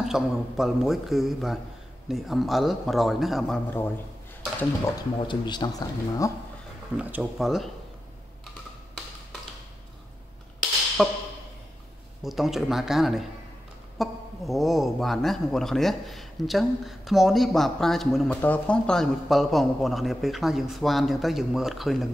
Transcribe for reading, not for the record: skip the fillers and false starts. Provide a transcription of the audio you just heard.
ភ្ជាប់មួយ7មួយគឺបាទនេះ ML 100ណា ML 100។ អញ្ចឹងខ្ញុំដកថ្មចេញពីឆ្នាំងសាកនេះមក ខ្ញុំដាក់ចូល7 ពឹប ប៊ូតុងចុចដំណើរការណានេះ ពឹប អូ បាទណាបងប្អូនអរគ្នា។ អញ្ចឹងថ្មនេះបាទប្រើជាមួយនឹងម៉ូទ័រផង ប្រើជាមួយ7ផងបងប្អូនអរគ្នា។ ពេលខ្លះយើងស្វានអញ្ចឹងទៅ យើងមើលអត់ឃើញ។